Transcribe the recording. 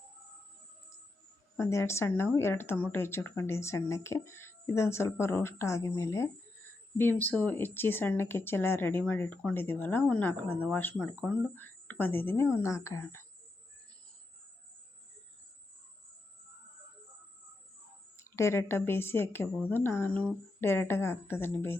ಒಂದೆರಡು ಸಣ್ಣವು, ಎರಡು ಟೊಮೊಟೊ ಹೆಚ್ಚಿಟ್ಕೊಂಡಿದ್ದೀನಿ ಸಣ್ಣಕ್ಕೆ. ಇದೊಂದು ಸ್ವಲ್ಪ ರೋಸ್ಟ್ ಆದ ಮೇಲೆ ಬೀನ್ಸು ಹೆಚ್ಚಿ ಸಣ್ಣಕ್ಕೆ ಹೆಚ್ಚೆಲ್ಲ ರೆಡಿ ಮಾಡಿ ಇಟ್ಕೊಂಡಿದ್ದೀವಲ್ಲ, ಅವನ್ನ ಹಾಕೊಳ್ಳೋಣ. ವಾಶ್ ಮಾಡಿಕೊಂಡು ಇಟ್ಕೊಂಡಿದ್ದೀನಿ, ಅವನ್ನ ಹಾಕೋಣ. ಡೈರೆಕ್ಟಾಗಿ ಬೇಯಿಸಿ ಹಾಕ್ಕೋಬೋದು, ನಾನು ಡೈರೆಕ್ಟಾಗಿ ಹಾಕ್ತಿದ್ದೀನಿ.